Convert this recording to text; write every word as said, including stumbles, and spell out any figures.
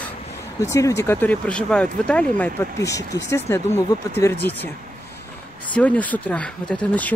Но те люди, которые проживают в Италии, мои подписчики, естественно, я думаю, вы подтвердите. Сегодня с утра вот это началось.